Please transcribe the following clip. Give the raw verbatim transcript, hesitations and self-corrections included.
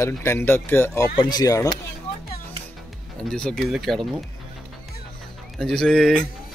എല്ലാവരും ടെന്റൊക്കെ ഓപ്പൺ ചെയ്യാണ്. അഞ്ചു ദിവസമൊക്കെ ഇതിൽ കിടന്നു. അഞ്ചു ദിവസേ.